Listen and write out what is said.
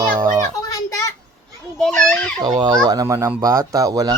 Akong handa. Kawawa naman ang bata, walang